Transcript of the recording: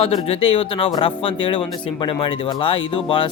ಅದ್ರ ಜೊತೆ ಇವತ್ತು ನಾವು ರಫ್ ಅಂತ ಹೇಳಿ ಒಂದು ಸಿಂಪಡಣೆ ಮಾಡಿದೀವಲ್ಲ, ಇದು ಬಹಳ.